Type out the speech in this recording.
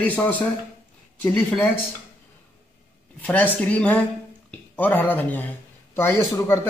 Sauce है, chilli flakes, fresh cream है और हरा धनिया है। तो आइए शुरू करते हैं।